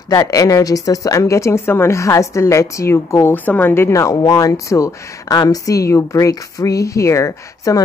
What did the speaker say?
That energy. So I'm getting someone has to let you go. Someone did not want to see you break free here. Someone